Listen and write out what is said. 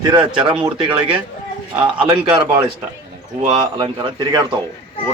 ಸ್ಥಿರ ಚರಮೂರ್ತಿಗಳಿಗೆ ಅಲಂಕಾರ ಭಾಳ ಇಷ್ಟ. ಹೂವು ಅಲಂಕಾರ ತಿರುಗಾಡ್ತಾವು.